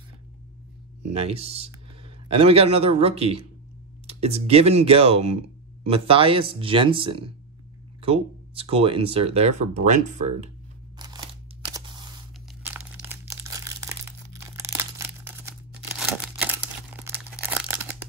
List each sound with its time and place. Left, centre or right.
1.3 s speech: centre
12.6 s crumpling: centre
14.3 s a sound: centre
16.2 s crumpling: centre